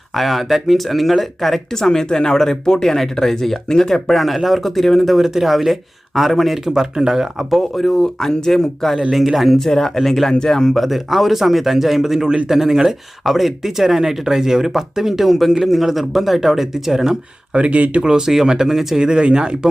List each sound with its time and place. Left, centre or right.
0.1 s a man's voice: centre
1.7 s a man's voice: centre
7.3 s a man's voice: centre
9.6 s a man's voice: centre
10.3 s a man's voice: centre
13.2 s a man's voice: centre
17.5 s speech: right
18.0 s speech: centre
18.9 s speech: right